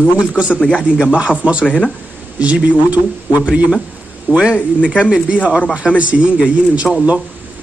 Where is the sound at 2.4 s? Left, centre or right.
Right.